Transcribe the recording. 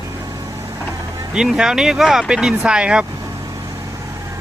ดินแถวนี้ก็เป็นดินทรายครับ